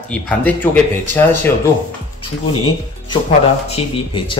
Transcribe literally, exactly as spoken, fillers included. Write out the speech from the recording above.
이 반대쪽에 배치하셔도 충분히 소파랑 티비 배치.